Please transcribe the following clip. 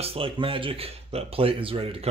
Just like magic, that plate is ready to